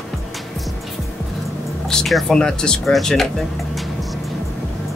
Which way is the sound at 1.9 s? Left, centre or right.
Centre.